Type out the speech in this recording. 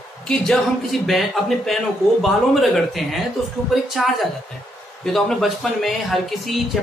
कि जब हम किसी अपने पेनों को बालों में रगड़ते हैं तो उसके ऊपर एक चार्ज आ जाता है। ये तो आपने बचपन में हर किसी।